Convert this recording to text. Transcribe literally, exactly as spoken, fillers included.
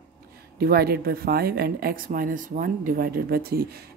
divided by five and x minus one divided by three.